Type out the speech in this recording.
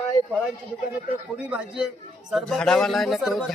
आहे, फळांची दुकान आहे, तर पुरी भाजी आहे, सरबत आहे, लिंबू झाडावाला आहे ना तो. सरबत.